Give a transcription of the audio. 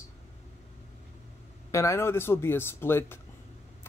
And I know this will be a split.